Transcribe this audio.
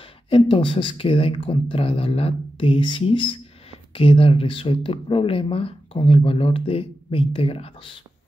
Entonces queda encontrada la tesis, queda resuelto el problema con el valor de 20 grados.